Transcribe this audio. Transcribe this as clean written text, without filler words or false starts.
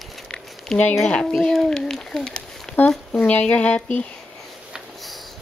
Now you're happy. Huh? Now you're happy?